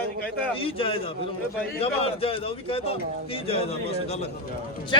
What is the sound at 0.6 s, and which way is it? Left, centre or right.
Speech, centre.